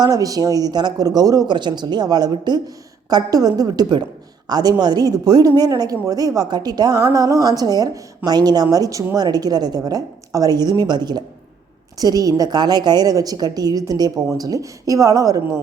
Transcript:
விஷயம், இது தனக்கு ஒரு கௌரவ குறைச்சல்னு சொல்லி அவளை விட்டு கட்டு வந்து விட்டு போயிடும். அதே மாதிரி இது போயிடுமே நினைக்கும் போதே இவ கட்டிட்டா. ஆனாலும் ஆஞ்சநேயர் மயங்கினா மாதிரி சும்மா நடிக்கிறாரே தவிர அவரை எதுவுமே பாதிக்கலை. சரி, இந்த கயிறை வச்சு கட்டி இழுத்துட்டே போவோம்னு சொல்லி இவாளும் அவர்.